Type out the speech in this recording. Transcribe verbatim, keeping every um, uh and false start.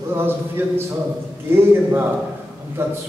Also viertens, sondern die Gegenwart. Und dazu